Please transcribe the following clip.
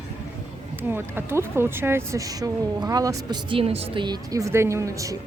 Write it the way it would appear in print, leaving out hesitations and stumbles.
От, а тут виходить, що галас постійний стоїть і вдень, і вночі.